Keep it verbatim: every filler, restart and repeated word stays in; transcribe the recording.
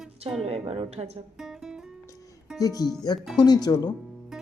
চলো এবার ওঠা যাক। এ কি, এক্ষুনি চলো?